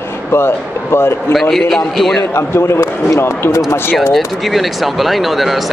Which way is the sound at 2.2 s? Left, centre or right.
Left.